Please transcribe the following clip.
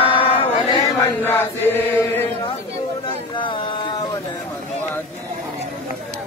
ونعم الناصرين. حسبنا الله ونعم الوكيل.